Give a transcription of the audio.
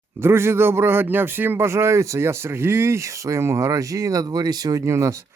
Друзі, доброго дня всім бажаю. Це я, Сергій, в своєму гаражі. На дворі сьогодні у нас